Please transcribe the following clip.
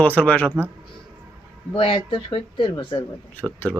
বছর বয়স আপনার? বয়স তো 70 বছর বোধ। 70।